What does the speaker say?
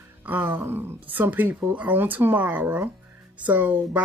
some people on tomorrow. So by